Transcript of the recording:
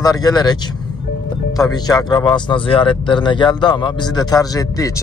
Kadar gelerek tabii ki akrabasına ziyaretlerine geldi ama bizi de tercih ettiği için.